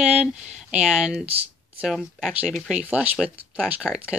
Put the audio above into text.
And so I'm actually gonna be pretty flush with flashcards because